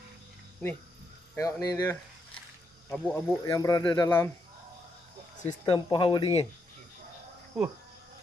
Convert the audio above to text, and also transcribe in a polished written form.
Ni, tengok ni dia. Abuk-abuk yang berada dalam sistem penghawa dingin.